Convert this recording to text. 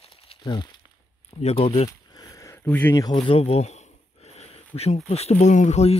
Te jagody. Ludzie nie chodzą, bo się po prostu boją wychodzić.